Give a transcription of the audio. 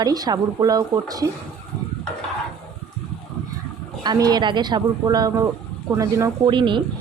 সাবুর পোলাও করছি। আমি এর আগে সাবুর পোলাও কোনোদিনও করিনি।